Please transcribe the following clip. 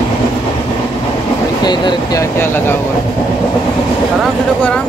देखिए इधर क्या क्या लगा हुआ है। आराम से देखो, आराम।